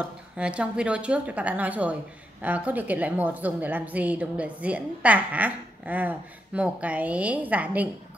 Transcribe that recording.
Trong video trước chúng ta đã nói rồi, câu điều kiện loại 1 dùng để làm gì? Dùng để diễn tả một cái giả định.